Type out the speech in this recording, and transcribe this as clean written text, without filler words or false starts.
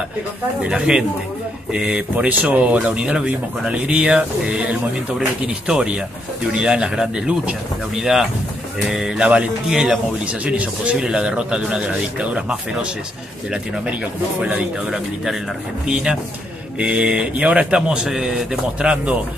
De la gente. Por eso la unidad la vivimos con alegría. El movimiento obrero tiene historia de unidad en las grandes luchas. La unidad, la valentía y la movilización hizo posible la derrota de una de las dictaduras más feroces de Latinoamérica, como fue la dictadura militar en la Argentina. Y ahora estamos demostrando